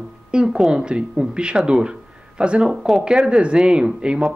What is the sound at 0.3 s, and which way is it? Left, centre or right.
Speech, centre.